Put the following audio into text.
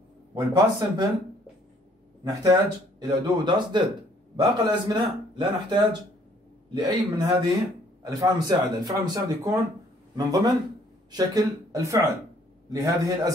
وال past simple نحتاج إلى do، does، did. باقي الأزمنة لا نحتاج لأي من هذه الأفعال المساعدة. الفعل المساعد يكون من ضمن شكل الفعل لهذه الأزمنة.